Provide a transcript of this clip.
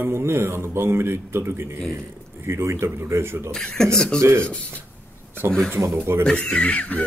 もね、番組で行った時に、ヒーローインタビューの練習だって言って、サンドイッチマンのおかげですって言って。